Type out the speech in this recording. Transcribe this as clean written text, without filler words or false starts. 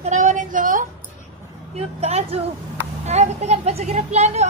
Tanawa ninyo, oh. Cute kaayo. Ah, gitagan pa sa plano.